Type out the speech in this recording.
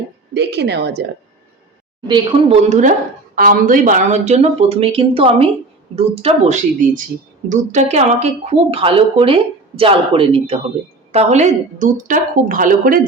দেখে নেওয়া যাক। দেখুন বন্ধুরা, আমদই বানানোর জন্য প্রথমে কিন্তু আমি দুধটা বসিয়ে দিয়েছি। দুধটাকে আমাকে খুব ভালো করে জাল করে নিতে হবে, তাহলে দুধটা খুব ভালো করে।